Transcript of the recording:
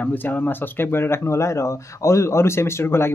हाम्रो च्यानलमा सब्सक्राइब गरेर राख्नु होला र अरू अरू सेमेस्टरको लागि।